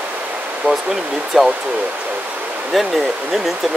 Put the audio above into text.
Because wonim ne nti a wotoeɛ. Ɛnyɛ ne nti.